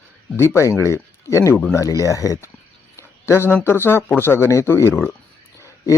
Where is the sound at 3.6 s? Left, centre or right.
Left.